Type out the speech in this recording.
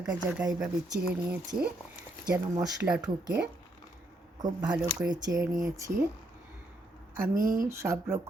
জায়গায় জায়গায় এভাবে চিড়ে নিয়েছি যেন মশলা ঢুকে, খুব ভালো করে চিড়ে নিয়েছি। আমি সব রকম।